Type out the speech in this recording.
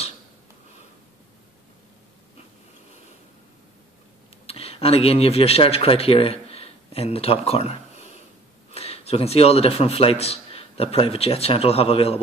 And again, you have your search criteria in the top corner. So you can see all the different flights that PrivateJet Central have available.